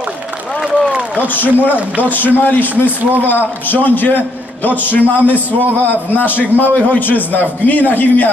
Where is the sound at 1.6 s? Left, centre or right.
Right.